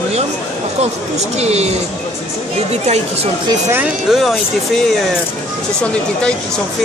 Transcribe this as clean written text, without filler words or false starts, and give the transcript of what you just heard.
Par contre, tout ce qui est les détails qui sont très fins, eux ont été faits, ce sont des détails qui sont faits.